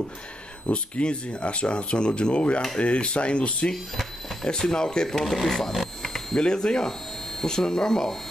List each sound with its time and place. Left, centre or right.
0.7 s speech: left
3.7 s speech: centre
4.5 s speech: centre
6.0 s a sound: centre
6.4 s speech: centre